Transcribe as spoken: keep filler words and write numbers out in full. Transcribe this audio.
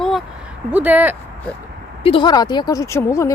Буде е, підгорати. Я кажу, чому вони